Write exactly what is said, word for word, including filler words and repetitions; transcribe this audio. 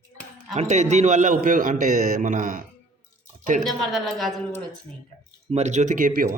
అంటే దీనివల్ల ఉపయోగం అంటే మన వదిన మరదళ్ళ గాజులు కూడా వచ్చినాయి ఇంకా. మరి జ్యోతికి ఏపీఓ?